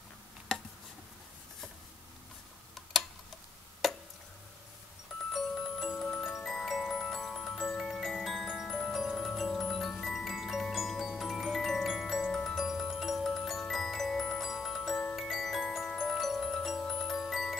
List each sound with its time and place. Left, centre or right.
3.8 s a sound: centre
5.9 s glockenspiel: centre
12.6 s glockenspiel: centre
15.1 s glockenspiel: centre
16.0 s music: centre
16.8 s glockenspiel: centre